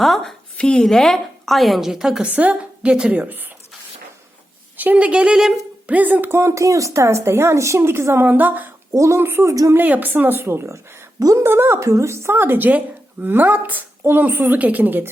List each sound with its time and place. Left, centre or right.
0.0 s a woman's voice: centre; by 3.4 s right
4.8 s a woman's voice: centre
5.9 s speech: right
8.9 s speech: right
9.2 s a woman's voice: right
9.5 s speech: right
9.7 s a woman's voice: right